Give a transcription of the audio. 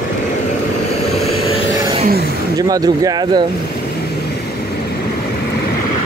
De madrugada.